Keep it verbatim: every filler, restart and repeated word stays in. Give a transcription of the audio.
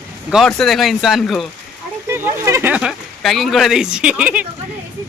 गौर से देखो इंसान को। প্যাকিং করে দিয়েছি।